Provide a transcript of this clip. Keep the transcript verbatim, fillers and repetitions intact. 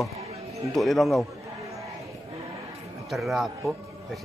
Untuk di Ranggau. Antara apa?